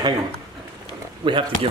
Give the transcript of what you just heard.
Hang on. We have to give.